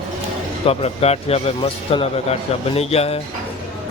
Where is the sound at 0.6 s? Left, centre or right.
Left.